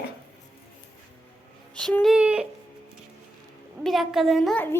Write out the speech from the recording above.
Şimdi bir dakikalığına.